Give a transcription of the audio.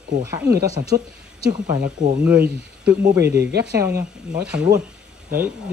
Của hãng người ta sản xuất chứ không phải là của người tự mua về để ghép cell nha, nói thẳng luôn. Đấy.